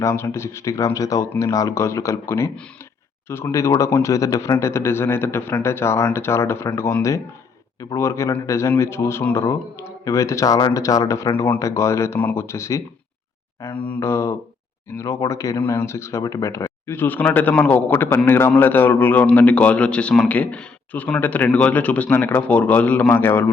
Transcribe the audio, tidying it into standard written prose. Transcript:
Grams అంటే 60 grams అయితే అవుతుంది నాలుగు గాజులు కలుపుకుని. చూసుకుంటే ఇది కూడా కొంచెం అయితే డిఫరెంట్ అయితే డిజైన్ అయితే డిఫరెంట్, చాలా అంటే చాలా డిఫరెంట్గా ఉంది. ఇప్పుడు వరకు ఇలాంటి డిజైన్ మీరు చూసి ఉండరు. ఇవైతే చాలా అంటే చాలా డిఫరెంట్గా ఉంటాయి గాజులు అయితే మనకు వచ్చేసి. అండ్ ఇందులో కూడా KDM 916 కాబట్టి బెటర్. ఇవి చూసుకున్నట్టయితే మనకు ఒక్కొక్కటి 12 గ్రాములు అయితే అవైలబుల్గా ఉందండి గాజులు వచ్చేసి మనకి. చూసుకున్నట్టయితే రెండు గాజులే చూపిస్తున్నాను ఇక్కడ, 4 గాజులు మనకి అవైలబుల్.